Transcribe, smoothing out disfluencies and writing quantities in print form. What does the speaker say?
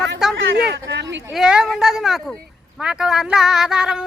మొత్తం బియ్యి ఏముండదు మాకు. మాకు అందులో ఆధారం.